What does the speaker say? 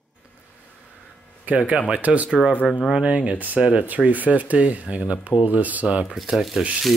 Okay, I've got my toaster oven running. It's set at 350. I'm going to pull this protective sheet.